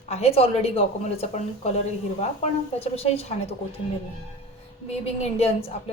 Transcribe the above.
आहेच ऑलरेडी गॉकमोलेचा पण कलर हिरवा, पण त्याच्यापेक्षाही छान येतो कोथिंबीरने. We Bing Indians, आपल्या.